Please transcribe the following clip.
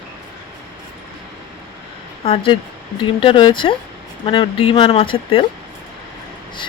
আর যে ডিমটা রয়েছে, মানে ডিম আর মাছের তেল।